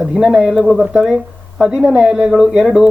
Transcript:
ಅಧೀನ ನ್ಯಾಯಾಲಯಗಳು ಬರ್ತವೆ. ಅಧೀನ ನ್ಯಾಯಾಲಯಗಳು ಎರಡು.